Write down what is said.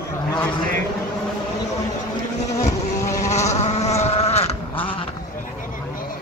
(no speech)